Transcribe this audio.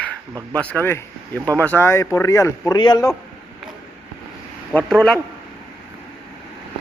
Magbas kami. Yung pamasahe, 4 real. 4 real, no? 4 lang.